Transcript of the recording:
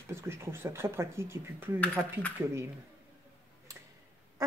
Parce que je trouve ça très pratique et puis plus rapide que les...